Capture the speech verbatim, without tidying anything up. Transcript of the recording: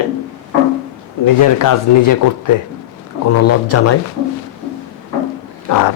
নিজের কাজ নিজে করতে কোনো লজ্জা নাই। আর।